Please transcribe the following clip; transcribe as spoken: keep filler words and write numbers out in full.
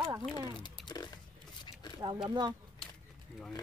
Lần thứ hai. Rồi gụm luôn.